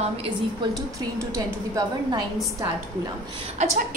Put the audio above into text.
Is equal to 3 into 10 to the power 9 stat coulomb. अच्छा,